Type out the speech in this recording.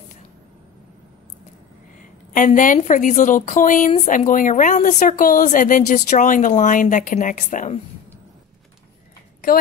And then for these little coins, I'm going around the circles and then just drawing the line that connects them. Go